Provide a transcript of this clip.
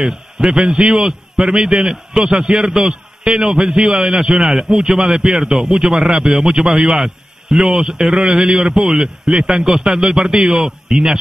Defensivos permiten dos aciertos en ofensiva de Nacional. Mucho más despierto, mucho más rápido, mucho más vivaz. Los errores de Liverpool le están costando el partido y Nacional.